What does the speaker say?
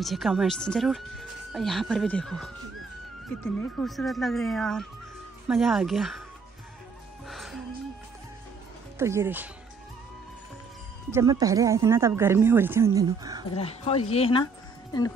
मुझे कमेंट्स ज़रूर। और यहाँ पर भी देखो कितने खूबसूरत लग रहे हैं यार, मज़ा आ गया। तो ये देखिए, जब मैं पहले आई थी ना तब गर्मी हो रही थी उन दिनों लग रहा है। और ये है ना, इनको।